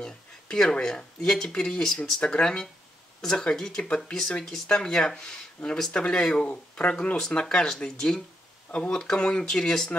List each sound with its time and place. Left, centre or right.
0.0 s speech: centre